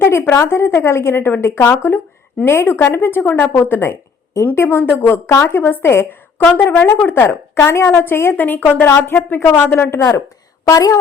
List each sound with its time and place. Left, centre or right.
0.0 s a woman's voice: left
8.4 s a woman's voice: left
10.7 s a woman's voice: left